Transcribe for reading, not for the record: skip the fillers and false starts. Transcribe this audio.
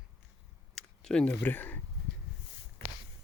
Dzień dobry.